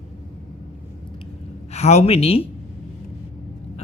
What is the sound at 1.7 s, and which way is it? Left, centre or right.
Speech, left.